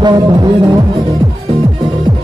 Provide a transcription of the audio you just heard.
পথ বাড়িয়ে দাও।